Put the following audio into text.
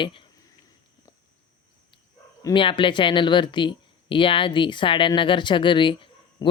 मी आपल्या चॅनलवरती याआधी साड्यांना घरच्या घरी.